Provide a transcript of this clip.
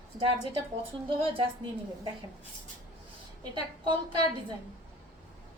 যার যেটা পছন্দ হয় জাস্ট নিয়ে নেবেন। দেখেন, এটা কলকা ডিজাইন।